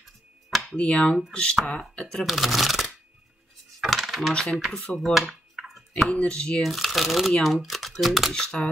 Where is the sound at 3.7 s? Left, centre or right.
Centre.